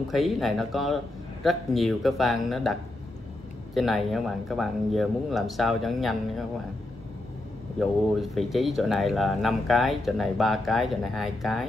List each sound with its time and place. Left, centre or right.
0.1 s speech: centre
7.8 s speech: centre